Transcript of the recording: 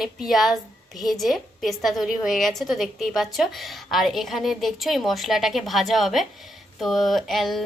পেঁয়াজ ভেজে পেস্তা তৈরি হয়ে গেছে, তো দেখতেই পাচ্ছ। আর এখানে দেখছো এই মশলাটাকে ভাজা হবে। তো।